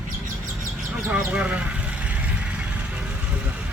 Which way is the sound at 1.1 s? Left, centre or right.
Right.